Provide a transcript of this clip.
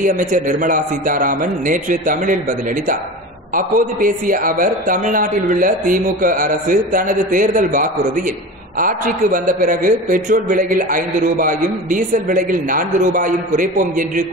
நிதியமைச்சர் நிர்மலா சீதாராமன் நேற்று தமிழில் பதிலளித்தார். அப்போது பேசிய அவர், தமிழ்நாட்டில் உள்ள திமுக அரசு தனது தேர்தல் வாக்குறுதியில் ஆட்சிக்கு வந்த பிறகு பெட்ரோல் விலையில் 5 ரூபாயும் டீசல் விலையில் 4 ரூபாயும் குறைப்போம் என்று